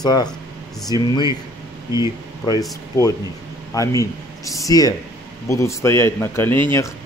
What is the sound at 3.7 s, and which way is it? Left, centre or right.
A man's voice, centre.